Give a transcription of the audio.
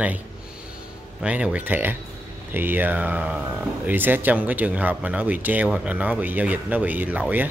Này, máy này quẹt thẻ thì reset trong cái trường hợp mà nó bị treo hoặc là nó bị giao dịch nó bị lỗi á.